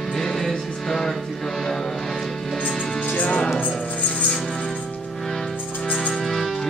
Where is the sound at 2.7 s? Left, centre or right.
Centre.